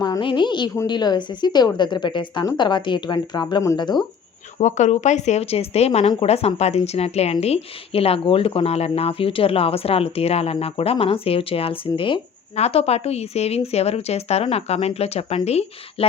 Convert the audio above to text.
మనీని ఈ హుండీలో వేసేసి దేవుడి దగ్గర పెట్టేస్తాను. తర్వాత ఎటువంటి ప్రాబ్లం ఉండదు. ఒక్క రూపాయి సేవ్ చేస్తే మనం కూడా సంపాదించినట్లే అండి. ఇలా గోల్డ్ కొనాలన్నా, ఫ్యూచర్లో అవసరాలు తీరాలన్నా కూడా మనం సేవ్ చేయాల్సిందే. నాతో పాటు ఈ సేవింగ్స్ ఎవరు చేస్తారో నాకు కామెంట్లో చెప్పండి.